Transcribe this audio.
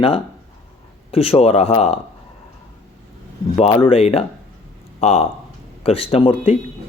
కిషోరః బాలుడైన ఆ కృష్ణమూర్తి.